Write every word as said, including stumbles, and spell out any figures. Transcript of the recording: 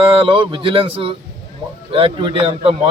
జిల్లాలో vigilance activity అంతా.